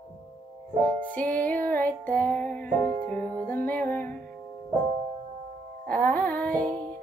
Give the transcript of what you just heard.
See you right there through the mirror. I.